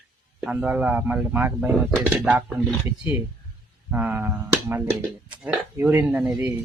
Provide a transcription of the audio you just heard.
అందువల్ల మళ్ళీ మాకు భయం వచ్చేసి డాక్టర్ని పిలిపించి మళ్ళీ యూరిన్ అనేది.